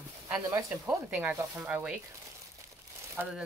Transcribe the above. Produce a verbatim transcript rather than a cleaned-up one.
And the most important thing I got from O Week, other than